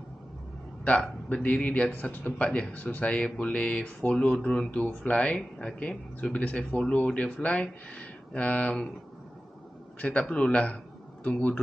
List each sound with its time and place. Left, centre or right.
0.8 s speech: centre
9.9 s a man's voice: centre